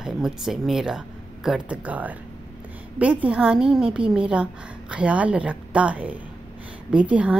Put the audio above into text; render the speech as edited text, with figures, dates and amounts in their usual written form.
है मुझसे मेरा करदगार। बेध्यानी में भी मेरा ख्याल रखता है, बेध्यानी।